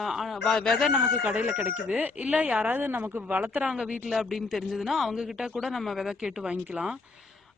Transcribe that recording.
விதை நமக்கு கடையில் கிடைக்குது. இல்லை யாராவது நமக்கு வளர்த்துறாங்க வீட்டில் அப்படின்னு தெரிஞ்சதுன்னா அவங்க கிட்ட கூட நம்ம விதை கேட்டு வாங்கிக்கலாம்.